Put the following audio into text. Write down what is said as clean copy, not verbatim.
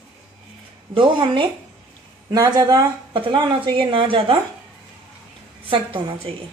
Dough हमने ना ज़्यादा पतला होना चाहिए ना ज़्यादा सख्त होना चाहिए।